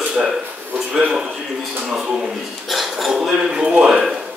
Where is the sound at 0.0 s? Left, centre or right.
Right.